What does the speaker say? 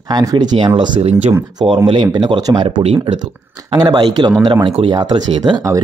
Hand feed ചെയ്യാനുള്ള സിറിഞ്ചും ഫോർമുലയും പിന്നെ കുറച്ച് മരപ്പൊടിയും എടുത്തു. അങ്ങനെ ബൈക്കിൽ 1.5 മണിക്കൂർ യാത്ര ചെയ്ത് അവർ